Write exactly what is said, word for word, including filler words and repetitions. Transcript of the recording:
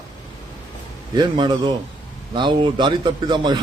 ಏನ್ ಮಾಡೋದು ನಾವು? ದಾರಿ ತಪ್ಪಿದ ಮಗ.